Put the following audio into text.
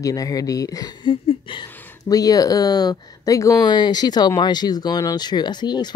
Getting her hair did. But yeah, they going. She told Martin she was going on a trip. I said, you ain't supposed